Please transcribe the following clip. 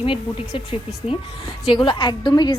বুটিক্সের three piece নিয়ে, যেগুলো একদমই।